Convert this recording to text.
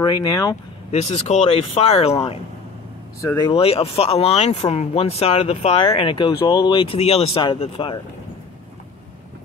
Right now, this is called a fire line. So they lay a line from one side of the fire and it goes all the way to the other side of the fire.